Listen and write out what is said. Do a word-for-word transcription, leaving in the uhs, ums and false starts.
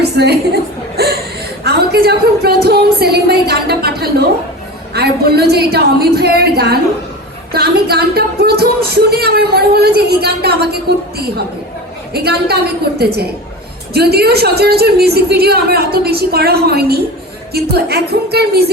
আমাকে যখন প্রথম সেলিম ভাই গানটা পাঠালো আর বললো যে এটা অমি ভাইয়ের গান, তো আমি গানটা প্রথম শুনে আমার মনে হলো যে এই গানটা আমাকে করতেই হবে, এই গানটা আমি করতে চাই। যদিও সচরাচর মিউজিক ভিডিও আমার অত বেশি করা হয়নি, কিন্তু এখনকার মিউজিক।